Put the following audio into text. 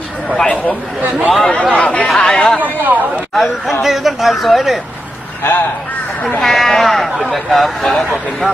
ไปผม ถ่ายเหรอ ถ่ายทั้งทีต้องถ่ายสวยดิ ขอบคุณค่ะ ขอบคุณนะครับขอบคุณ